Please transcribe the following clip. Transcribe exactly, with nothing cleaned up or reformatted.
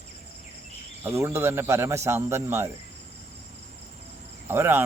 അതുകൊണ്ട് തന്നെ പരമശാന്തന്മാർ അവരാണ്.